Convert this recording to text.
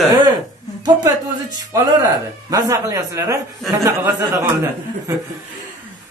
Poppat o'zi tushib qolaveradi. Maza qilyapsizlar, a? Qanaqa bosadiganlar.